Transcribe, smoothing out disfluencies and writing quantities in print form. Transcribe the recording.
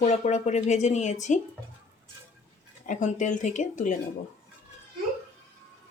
পোড়া পোড়া করে ভেজে নিয়েছি। এখন তেল থেকে তুলে নেব।